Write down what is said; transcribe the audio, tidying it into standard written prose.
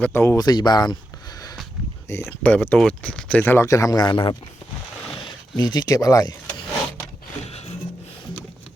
ประตู4บาน นี่เปิดประตูเซ็นทรัลล็อกจะทำงานนะครับ มีที่เก็บอะไร